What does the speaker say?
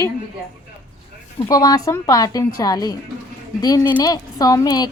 ఉపవాసం పాటించాలి. దీనినే సౌమ్య.